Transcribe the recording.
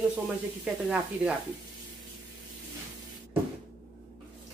Nou se yon manje ki fèt rapid rapid.